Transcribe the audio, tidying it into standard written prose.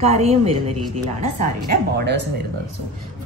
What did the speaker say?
കരയും വരുന്ന രീതിയിലാണ് സാരിയുടെ ബോർഡേഴ്സ് വരുന്നത്. സോ